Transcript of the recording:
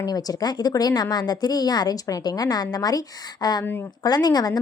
பண்ணி வச்சுருக்கேன். இது கூட நம்ம அந்த திரியையும் அரேஞ்ச் பண்ணிட்டேங்க. நான் அந்த மாதிரி குழந்தைங்க வந்து.